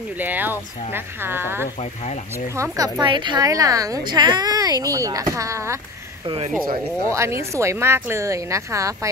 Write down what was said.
อยู่แล้วนะคะ แล้วต่อด้วยไฟท้ายหลังเลย พร้อมกับไฟท้ายหลังใช่นี่นะคะ เออ โอ้โห นี่สวยนี่สวย อันนี้สวยมากเลยนะคะไฟ